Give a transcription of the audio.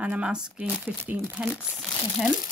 And I'm asking 15 pence for him.